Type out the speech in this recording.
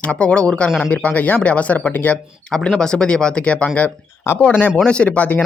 அப்போ கூட ஊருக்காரங்க நம்பியிருப்பாங்க. ஏன் அப்படி அவசரப்பட்டீங்க அப்படின்னு பசுபதியை பார்த்து கேட்பாங்க. அப்போ உடனே புவனேஸ்வரி பார்த்தீங்கன்னா.